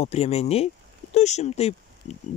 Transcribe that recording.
O priemeniai 200.